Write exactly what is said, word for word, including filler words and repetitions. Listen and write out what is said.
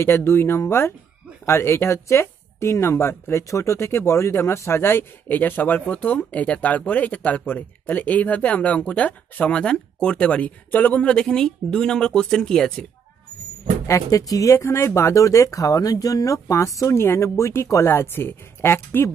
এটা দুই নম্বর, আর এটা হচ্ছে তিন নম্বর। তাহলে ছোট থেকে বড় যদি আমরা সাজাই, এটা সবার প্রথম, এটা তারপরে, এটা তারপরে, তাহলে এইভাবে আমরা অঙ্কটা সমাধান করতে পারি। চলো বন্ধুরা দেখে নিই দুই নম্বর কোশ্চেন কি আছে। একটা চিড়িয়াখানায় বাঁদরদের খাওয়ানোর জন্য পাঁচশো নিরানব্বইটি কলা আছে। একটি